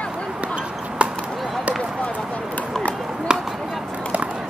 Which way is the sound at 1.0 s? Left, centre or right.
Right.